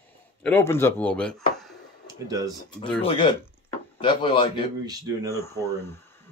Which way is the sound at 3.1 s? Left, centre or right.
Centre.